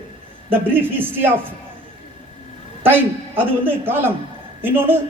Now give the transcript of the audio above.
The Brief History of Time, அது வந்து காலம். இன்னொன்று.